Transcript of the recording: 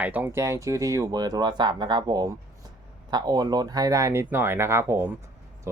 ต้องแจ้งชื่อที่อยู่เบอร์โทรศัพท์นะครับผม ถ้าโอนลดให้ได้นิดหน่อยนะครับผม